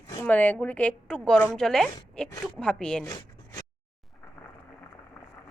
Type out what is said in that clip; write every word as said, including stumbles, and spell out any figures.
মানে গুলিকে একটু গরম জলে একটু ভাপিয়ে নিই।